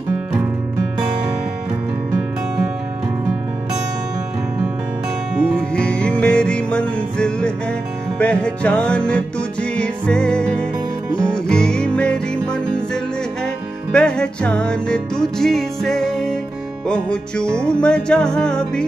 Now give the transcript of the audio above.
तू ही मेरी मंजिल है पहचान तुझी से, तू ही मेरी मंजिल है पहचान तुझी से, पहुँचूं मैं जहाँ भी।